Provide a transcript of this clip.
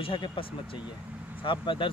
ओझा के पास मत जाइए, सांप दर्द।